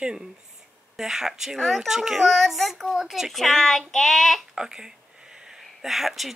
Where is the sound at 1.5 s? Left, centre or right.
Centre.